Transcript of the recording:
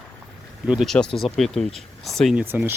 Люди часто запитують, сині це не